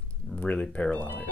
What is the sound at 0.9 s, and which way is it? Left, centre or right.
Speech, left.